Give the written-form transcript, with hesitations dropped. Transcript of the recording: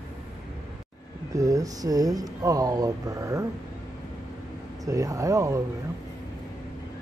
This is Oliver. Say hi, Oliver.